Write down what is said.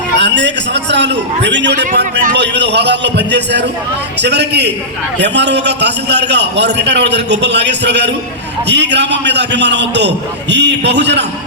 అనేక సంవత్సరాలు revenue department లో వివిధ హోదాల్లో పనిచేశారు. చివరికి ఎంఆర్ఓగా, తహసీల్దార్గా వారు రిటైర్డ్ అవ్వడం జరిగింది. గుబ్బల నాగేశ్వరరావు గారు ఈ గ్రామం మీద అభిమానంతో ఈ బహుజన